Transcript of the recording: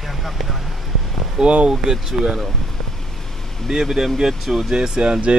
Wow, get through, you know. Baby them get through, JC and J.